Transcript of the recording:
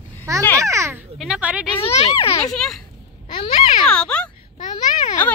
Mama. Kan? Dia nampak reda sikit. Sini sini. Mama. Ha, apa? Mama. Apa?